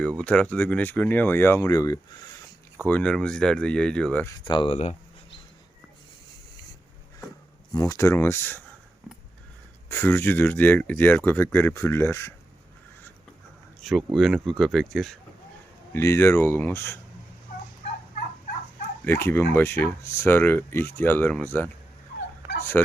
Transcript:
Bu tarafta da güneş görünüyor ama yağmur yağıyor. Koyunlarımız ileride yayılıyorlar tarlada. Muhtarımız pürcüdür. Diğer köpekleri pürler. Çok uyanık bir köpektir. Lider oğlumuz. Ekibin başı sarı ihtiyarlarımızdan. Sarı.